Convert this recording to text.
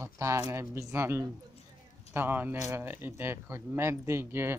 Határ bizonytalan idők, hogy meddig.